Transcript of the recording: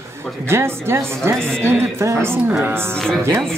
Yes, yes, yes, in the first race. Yes.